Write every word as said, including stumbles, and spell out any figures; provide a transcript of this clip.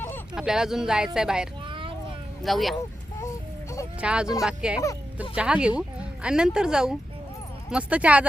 आपल्याला अजून जायचं आहे बाहेर, जाऊया. चहा अजून बाकी आहे, तर चहा घेऊ आणि नंतर जाऊ. मस्त चहा.